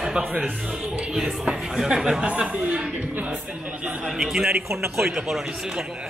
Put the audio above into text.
一発目です。いいですね。ありがとうございます。いきなりこんな濃いところに突っ込んで。